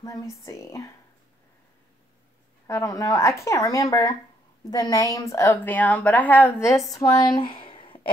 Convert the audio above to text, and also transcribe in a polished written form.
Let me see. I don't know. I can't remember the names of them, but I have this one.